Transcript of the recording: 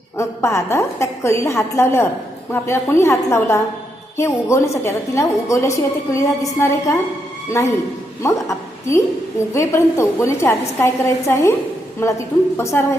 पहा आता त्या कळीला हात लावल्यावर मग आपल्याला कोणी हात लावला हे उगवण्यासाठी, आता तिला उगवल्याशिवाय ते कळीला दिसणार आहे का? नाही. मग ती उगवेपर्यंत, उगवण्याच्या आधीच काय करायचं आहे? मला तिथून पसार व्हायचं.